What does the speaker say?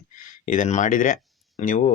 ಇದನ್ನು ಮಾಡಿದರೆ ನೀವು.